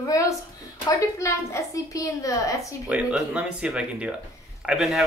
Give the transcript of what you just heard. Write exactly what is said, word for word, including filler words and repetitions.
Hard to pronounce S C P in the S C P wiki. Wait, let, let me see if I can do it. I've been having.